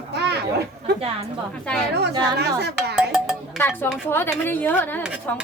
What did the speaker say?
อาจารย์บอก ใส่โรส จานบอก แซ่บหลาย ตักสองช้อนแต่ไม่ได้เยอะนะสอง